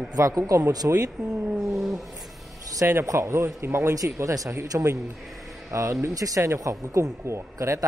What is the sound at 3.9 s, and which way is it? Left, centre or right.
A man's voice, right.